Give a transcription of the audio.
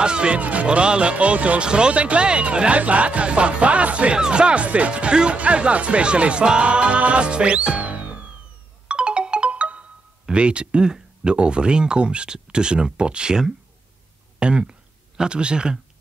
Fastfit, voor alle auto's groot en klein. Een uitlaat van Fastfit. Fastfit, uw uitlaatspecialist. Fastfit. Weet u de overeenkomst tussen een pot jam en, laten we zeggen,